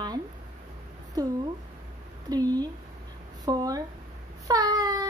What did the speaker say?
1, 2, 3, 4, 5!